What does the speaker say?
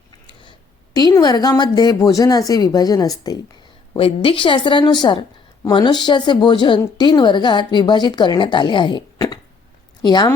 तीन वर्गामध्ये भोजनाचे विभाजन असते. वैदिक शास्त्रानुसार मनुष्याचे भोजन तीन वर्गात विभाजित करण्यात आले आहे. या.